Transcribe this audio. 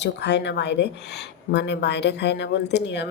খাই না বাইরে, মানে বাইরে খাই না বলতে নিরামিষ।